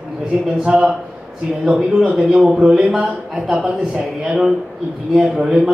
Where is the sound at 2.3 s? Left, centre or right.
Centre.